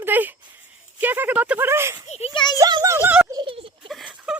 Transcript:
দেই, কে কাকে ধরতে পারে।